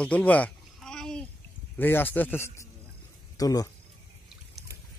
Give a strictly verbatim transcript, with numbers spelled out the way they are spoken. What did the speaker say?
তুলবা? এই আস্তে আস্তে তোলো।